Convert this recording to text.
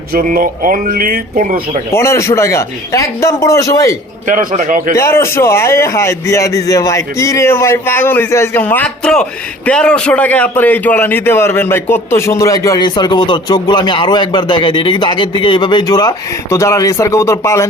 জন্য অনলি 1500 টাকা। 1500 টাকা, একদম 1500 ভাই। 1300 টাকা, ওকে। 1300, আয় হায়, দিয়া দিছে ভাই, কি রে ভাই, পাগল হয়েছে আজকে। মাত্র 1300 টাকায় আপনারা এই জোড়া নিতে পারবেন ভাই। কত সুন্দর এক জোড়া রেসার কবুতর, চোখগুলো আমি আরো একবার দেখাই দিই, এটা কিন্তু আগের থেকে এইভাবেই জোড়া। তো যারা রেসার কবুতর পালেন।